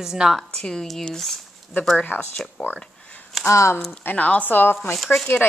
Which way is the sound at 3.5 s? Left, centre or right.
Left.